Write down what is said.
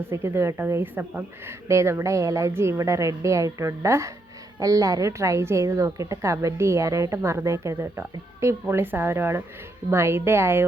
വിശ്വസിക്കുന്നു കേട്ടോ ഗൈസ്. അപ്പം ദേ നമ്മുടെ ഏലാഞ്ചി ഇവിടെ റെഡി ആയിട്ടുണ്ട്. എല്ലാവരും ട്രൈ ചെയ്ത് നോക്കിയിട്ട് കമൻറ്റ് ചെയ്യാനായിട്ട് മറന്നേക്കരുത് കേട്ടോ. അടിപൊളി സാധനമാണ്. മൈദ.